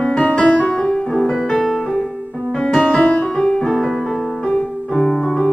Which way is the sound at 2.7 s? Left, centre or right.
Left.